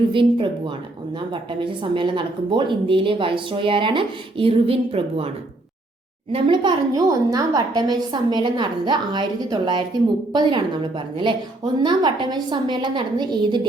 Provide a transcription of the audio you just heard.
Irwin പ്രഭുവാണ്. ഒന്നാം വട്ടമേശ സമ്മേളനം നടക്കുമ്പോൾ ഇന്ത്യയിലെ വൈസ്രോയി ആരാണ്? ഇർവിൻ പ്രഭുവാണ്. നമ്മൾ പറഞ്ഞു ഒന്നാം വട്ടമേശ സമ്മേളനം നടന്നത് 1930-ലാണ് നമ്മൾ പറഞ്ഞത് അല്ലേ. ഒന്നാം വട്ടമേശ സമ്മേളനം നടന്നത് ഏത്